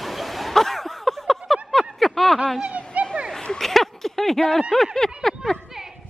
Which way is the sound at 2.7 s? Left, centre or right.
Right.